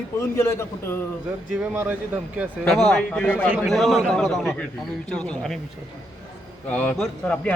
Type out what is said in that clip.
पळून गेलोय का कुठं? जर जीवे मारायची धमकी असेल. थांबा, थांबा, थांबा. आम्ही विचारतो ना. सर, आपली.